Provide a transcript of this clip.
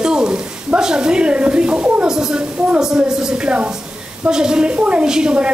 Tú. Vaya a pedirle a los ricos uno solo de sus esclavos. Vaya a pedirle un anillito para